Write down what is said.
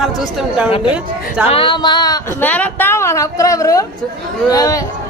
చూస్తూ ఉంటామండి. మా మేనత్త, మా సబ్స్క్రైబరు.